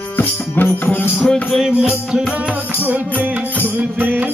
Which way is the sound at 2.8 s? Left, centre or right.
Right.